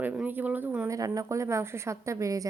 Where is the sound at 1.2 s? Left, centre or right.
Right.